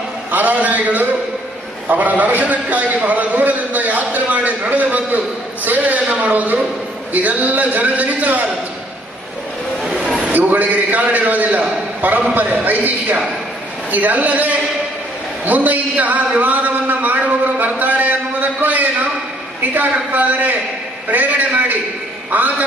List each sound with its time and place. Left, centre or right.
0.3 s a man's voice: right
10.0 s a sound: centre
10.3 s a man's voice: right